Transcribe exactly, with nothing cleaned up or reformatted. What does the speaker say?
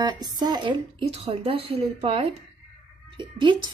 السائل يدخل داخل ال pipe بيدفع.